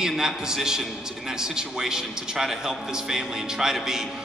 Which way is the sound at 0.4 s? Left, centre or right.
Centre.